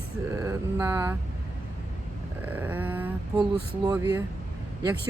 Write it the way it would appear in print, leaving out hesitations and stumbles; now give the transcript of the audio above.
На полуслові. Якщо